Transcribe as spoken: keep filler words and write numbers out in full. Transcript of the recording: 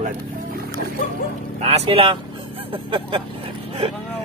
Taas kila.